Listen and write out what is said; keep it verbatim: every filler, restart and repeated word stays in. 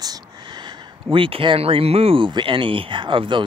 We can remove any of those.